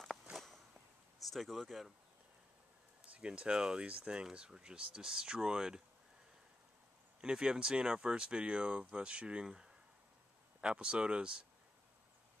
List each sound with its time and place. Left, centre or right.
1.2 s speech: centre
3.2 s speech: centre
7.2 s speech: centre